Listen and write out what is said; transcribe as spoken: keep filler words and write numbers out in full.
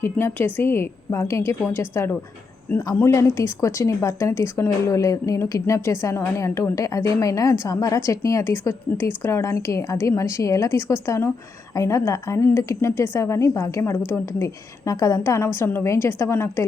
Kidnap చేసి భాగ్యంకి phone చేస్తాడు. అమూల్యాన్ని తీసుకొచ్చి నీ భర్తని తీసుకొని వెళ్ళు, నేను కిడ్నాప్ చేశాను అని అంటూ ఉంటే, అదేమైనా సాంబారా చట్నీయా తీసుకో తీసుకురావడానికి అది మనిషి ఎలా తీసుకొస్తాను, అయినా ఆయన ఎందుకు కిడ్నాప్ చేశావని భాగ్యం అడుగుతూ ఉంటుంది. నాకు అదంతా అనవసరం, నువ్వేం చేస్తావో నాకు తెలియదు.